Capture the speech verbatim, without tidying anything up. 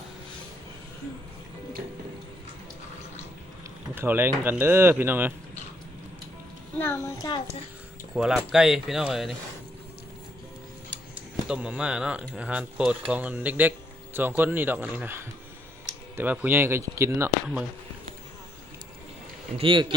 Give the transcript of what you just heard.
ข้าวแรงกันเด้อพี่น้องเอ้ย น้ำมันจ้า ขัวลาบไก่พี่น้องเอ้ยนี่ ต้มมาม่าเนาะอาหารโปรดของเด็กๆสองคนนี่ดอกอันนี้นะ แต่ว่าผู้ใหญ่ก็กินเนาะบาง บางทีก็กิน